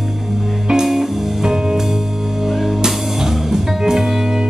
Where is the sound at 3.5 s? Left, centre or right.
Centre.